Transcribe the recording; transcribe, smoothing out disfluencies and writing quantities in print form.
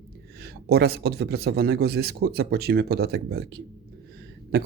Oraz od wypracowanego zysku zapłacimy podatek Belki. Na